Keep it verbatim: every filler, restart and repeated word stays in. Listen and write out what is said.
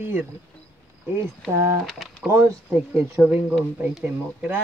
Esta conste que yo vengo de un país democrático.